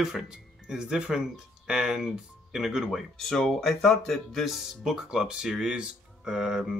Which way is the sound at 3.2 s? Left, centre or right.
Centre.